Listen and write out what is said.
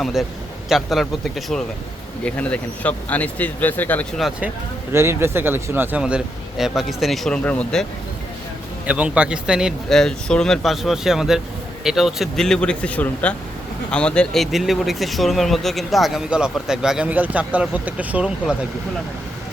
আমাদের চারতলার প্রত্যেকটা শোরুমে। এখানে দেখেন সব আনস্টিচ ড্রেসের কালেকশন আছে, রেডি ড্রেসের কালেকশন আছে আমাদের পাকিস্তানি শোরুমটার মধ্যে। এবং পাকিস্তানি শোরুমের পাশাপাশি আমাদের এটা হচ্ছে দিল্লি বুটিক্সের শোরুমটা। আমাদের এই দিল্লি বুটিক্সের শোরুমের মধ্যেও কিন্তু আগামীকাল অফার থাকবে। আগামীকাল চারতলার প্রত্যেকটা শোরুম খোলা থাকবে। খোলা থাকবে।